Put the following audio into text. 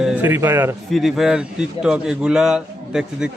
Free Fire, TikTok এগুলা দেখতে দেখতে।